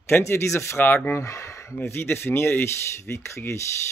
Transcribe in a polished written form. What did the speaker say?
Kennt ihr diese Fragen? Wie definiere ich, wie kriege ich